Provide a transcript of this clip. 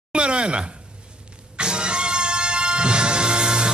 Νούμερο 1.